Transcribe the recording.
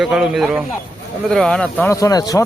દેખાડું મિત્રો. મિત્રો, આના 300.